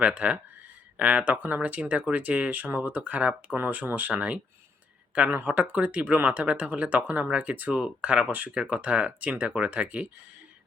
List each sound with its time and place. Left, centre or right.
0.0 s speech: right
5.4 s speech: right
7.8 s speech: right